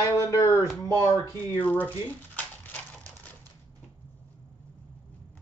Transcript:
Islanders marquee rookie.